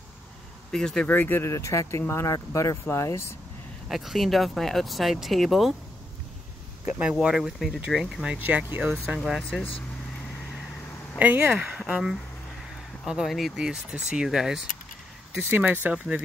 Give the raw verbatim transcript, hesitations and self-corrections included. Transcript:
because they're very good at attracting monarch butterflies. I cleaned off my outside table. Got my water with me to drink, my Jackie O sunglasses. And yeah, um, although I need these to see you guys, to see myself in the